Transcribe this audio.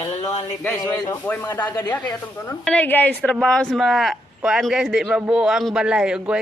Guys, way mga daga diha kay atong tunon. Ano guys, trabaho sa mga kuan guys, di mabuo ang balay ug.